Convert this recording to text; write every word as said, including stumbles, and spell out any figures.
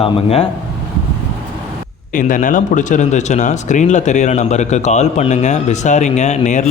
ஆமாங்க. இந்த நிலம் பிடிச்சிருந்துச்சுன்னா ஸ்க்ரீனில் தெரிகிற நம்பருக்கு கால் பண்ணுங்கள், விசாரிங்க, நேரில்.